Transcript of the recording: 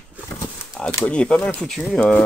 Ah, le colis est pas mal foutu.